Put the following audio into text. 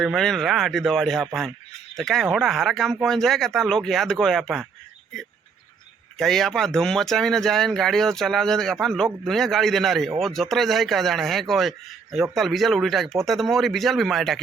मेणीन रा हाटी दवाड़ी आपा। तो काई होड़ा हारा काम कोई जाए का ता लोग याद कोई आपा। काई आपा धूम मचावीने जाए ने गाड़ियों चलावे जाए, आपा लोग दुनिया गाली देनारी। ओ जतरे जाए का जाणे है कोई योकताल बीजल उड़ी टाकी, पोते तो मोरी बीजल भी माय टाकी।